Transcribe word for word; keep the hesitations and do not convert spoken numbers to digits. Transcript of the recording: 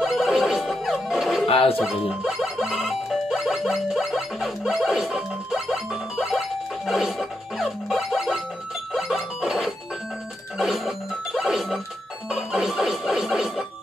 Ah, alles verlieren.